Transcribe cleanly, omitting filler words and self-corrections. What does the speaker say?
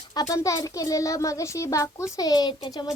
आपण तयार केलेलं मगाशी बाकूस आहे, त्याच्यामध्ये.